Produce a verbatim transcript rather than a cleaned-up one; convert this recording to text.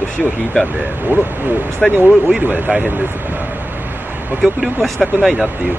潮引いたんで、おろ、もう下に降りるまで大変ですから、まあ、極力はしたくないなっていう。